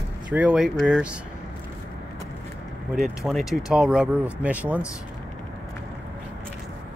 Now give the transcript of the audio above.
308 rears. We did 22 tall rubber with Michelins.